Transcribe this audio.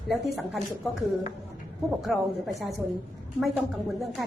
แล้วที่สำคัญสุดก็คือ ผู้ปกครองหรือประชาชนไม่ต้องกังวลเรื่องค่า